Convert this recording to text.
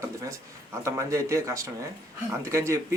Friends. అంతమంది అయితే కష్టమే. అందుకని చెప్పి.